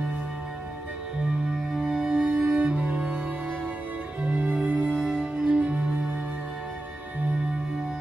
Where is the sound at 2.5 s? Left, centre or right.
Centre.